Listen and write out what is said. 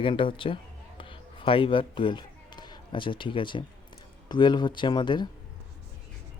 সেকেন্ডটা হচ্ছে 5 আর 12। আচ্ছা ঠিক আছে, 12 হচ্ছে আমাদের।